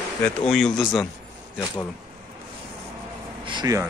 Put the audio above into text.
Evet, 10 yıldızdan yapalım. Şu yani.